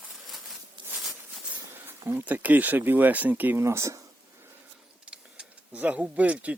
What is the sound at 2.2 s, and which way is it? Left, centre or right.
Speech, right.